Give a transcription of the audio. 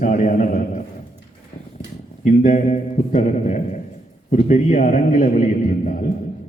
சாடையான வருத்தம். இந்த புத்தகத்தை ஒரு பெரிய அரங்கில் வெளியிட்டிருந்தால்.